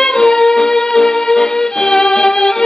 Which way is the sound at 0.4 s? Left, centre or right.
Centre.